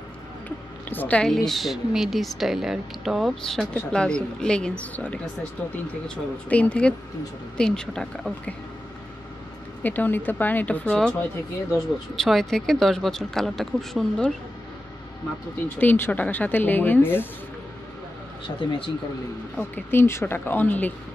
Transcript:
Stylish মিডি স্টাইলে আর কি, tops সাথে palazzo, leggings, sorry. এটার সাইজটাও 3 থেকে 6 বছর। 3 থেকে 300 টাকা। 300 টাকা, ওকে। এটাও নিতে পারেন। এটা ফ্রক। 6 থেকে 10 বছর। 6 থেকে 10 বছর। কালারটা খুব সুন্দর। মাত্র 300। 300 টাকা, সাথে লেগিংস। সাথে ম্যাচিং করা লেগিংস। ওকে, 300 টাকা অনলি।